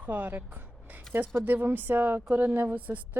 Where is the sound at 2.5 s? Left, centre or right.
Right.